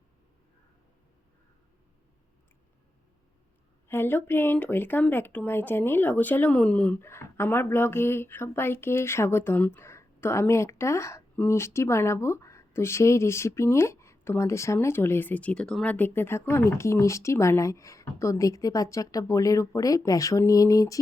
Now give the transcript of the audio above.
Hello friend, welcome back to my channel Agochhalo Munmun. আমার ব্লগে সবাইকে স্বাগতম। তো আমি একটা মিষ্টি বানাবো, তো সেই রেসিপি নিয়ে তোমাদের সামনে চলে এসেছি। তো তোমরা দেখতে থাকো আমি কি মিষ্টি বানাই। তো দেখতে পাচ্ছ একটা বোলের উপরে বেসন নিয়ে নিয়েছি।